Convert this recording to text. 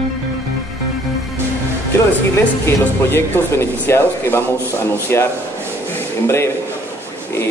Quiero decirles que los proyectos beneficiados que vamos a anunciar en breve.